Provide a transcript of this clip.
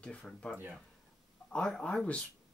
Different, but Yeah. I was.